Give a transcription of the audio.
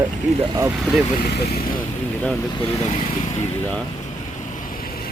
இது அப்படியே வந்து பார்த்திங்கன்னா வந்து இங்கே தான் வந்து கொள்ளிடம் பிரிட்ஜ் இதுதான்.